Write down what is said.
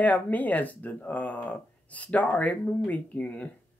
Have me as the star every weekend.